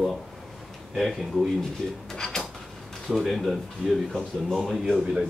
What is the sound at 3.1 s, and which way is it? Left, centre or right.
Speech, centre.